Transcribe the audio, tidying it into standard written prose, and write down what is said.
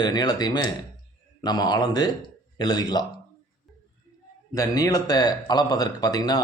நீளத்தையுமே நம்ம அளந்து எழுதிக்கலாம். இந்த நீளத்தை அளப்பதற்கு பார்த்திங்கன்னா.